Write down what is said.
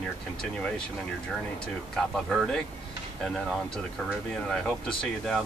Your continuation and your journey to Cabo Verde and then on to the Caribbean. And I hope to see you down